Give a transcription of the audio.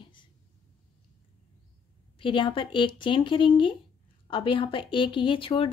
फिर यहाँ पर एक चेन करेंगे। अब यहाँ पर एक ये छोड़।